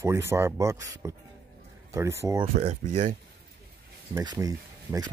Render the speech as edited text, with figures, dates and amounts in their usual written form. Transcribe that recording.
45 bucks, but 34 for FBA. Makes me